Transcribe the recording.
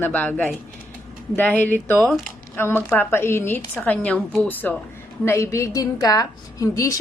Na bagay. Dahil ito ang magpapainit sa kanyang puso. Na ibigin ka, hindi siya.